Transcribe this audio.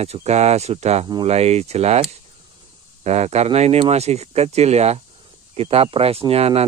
Juga sudah mulai jelas. Nah, karena ini masih kecil ya, kita presnya.